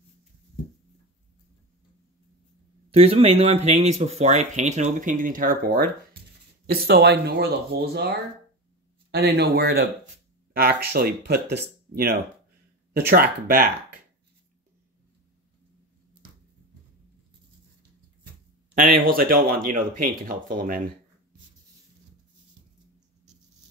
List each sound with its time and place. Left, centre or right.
2.9 s speech: right
9.1 s speech: right
18.8 s speech: right